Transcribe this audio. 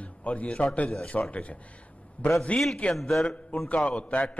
और ये शॉर्टेज है। शॉर्टेज है। ब्राजील के अंदर उनका होता है।